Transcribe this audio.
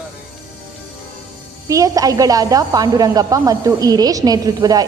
ಪಿಎಸ್ಐಗಳಾದ ಪಾಂಡುರಂಗಪ್ಪ ಮತ್ತು ಈರೇಶ್ ನೇತೃತ್ವದ.